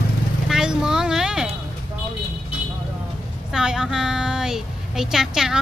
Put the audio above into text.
ក្តៅហ្មងហ៎សោយអស់ហើយហើយចាស់ចាស់។